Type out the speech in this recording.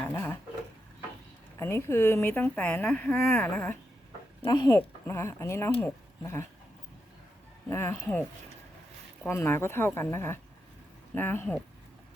นะคะ อันนี้คือมีตั้งแต่หน้า5นะคะ หน้า6นะคะ อันนี้หน้า6นะคะ หน้า6ความหนาก็เท่ากันนะคะ หน้า6